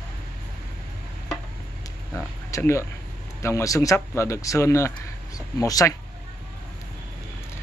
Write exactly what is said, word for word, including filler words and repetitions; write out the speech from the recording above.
Đó, chất lượng, dòng xương sắt và được sơn màu xanh.